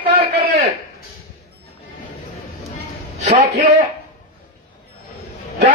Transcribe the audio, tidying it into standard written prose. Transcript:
कर रहे हैं। साथियों।